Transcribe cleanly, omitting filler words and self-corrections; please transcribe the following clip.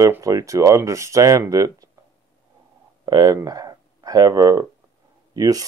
Simply to understand it and have a useful.